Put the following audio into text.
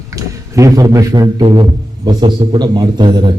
ರೀಫರ್ಬಿಶ್ಮೆಂಟ್ buses ಕೂಡ ಮಾಡ್ತಾ ಇದ್ದಾರೆ.